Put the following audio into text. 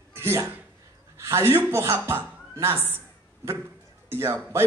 Here. Hayupo hapa nasi. Yeah.